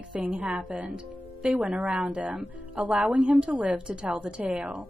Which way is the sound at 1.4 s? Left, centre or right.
Right.